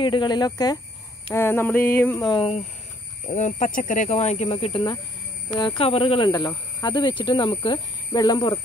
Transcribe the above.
വീടുകളിലൊക്കെ നമ്മൾ ഈ പച്ചക്കറിയൊക്കെ വാങ്ങിക്കുമ്പോൾ കിട്ടുന്ന കവറുകളുണ്ടല്ലോ, അത് വെച്ചിട്ട് നമുക്ക് വെള്ളം പുറത്ത്.